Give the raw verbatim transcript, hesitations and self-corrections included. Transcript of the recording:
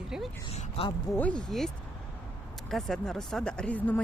Гривень, або є касетна розсада різноманітна.